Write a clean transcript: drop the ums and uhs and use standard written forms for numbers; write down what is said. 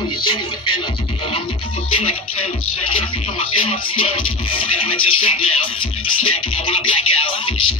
Your chick is a phantom. I'm looking for like a planner. Can I on my I just rap now. Snap out when I black out.